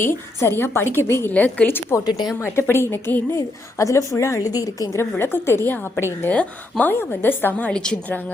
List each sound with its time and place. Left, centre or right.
0.0 s a woman's voice: left
1.3 s a woman's voice: centre
1.6 s a woman's voice: left
2.0 s speech: left
2.4 s a woman's voice: left
3.3 s a woman's voice: left
4.4 s a woman's voice: left
4.9 s a woman's voice: left
6.3 s a woman's voice: centre
7.0 s a woman's voice: left
7.7 s a woman's voice: centre